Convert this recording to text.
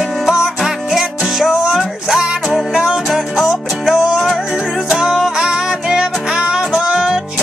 Before I get to shores, I don't know the open doors. Oh, I never, I'm a.